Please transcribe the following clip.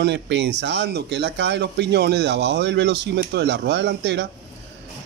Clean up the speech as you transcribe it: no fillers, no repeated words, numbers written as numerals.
Pensando que es la caja de los piñones de abajo del velocímetro de la rueda delantera.